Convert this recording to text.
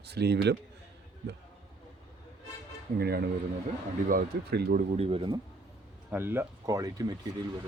സ്ലീവിലും ഇങ്ങനെയാണ് വരുന്നത്. അടിഭാഗത്ത് ഫ്രില്ലോട് കൂടി വരുന്നു. നല്ല ക്വാളിറ്റി മെറ്റീരിയൽ വരുന്നു.